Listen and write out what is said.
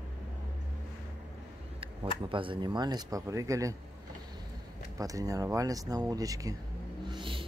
Вот мы позанимались, попрыгали, потренировались на удочке.